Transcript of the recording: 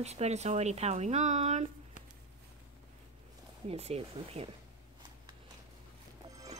But it's already powering on. You can see it from here.